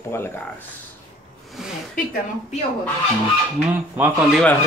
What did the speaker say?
Póngale gas. Me pican los piojos. Más cuando iba.